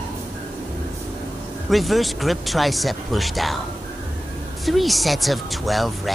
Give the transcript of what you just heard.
Reverse grip tricep pushdown. 3 sets of 12 reps.